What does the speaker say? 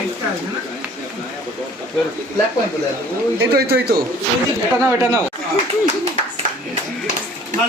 Black point বলে। এই তো, এই তো, এই তো, এটা নাও, এটা নাও।